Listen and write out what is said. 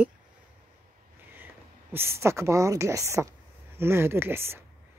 وستة كبار د العسه، هما هادو د العسه.